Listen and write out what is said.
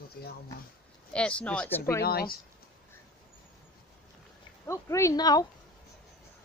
Bloody hell, man. It's not, it's a green one. Nice. Oh, green now.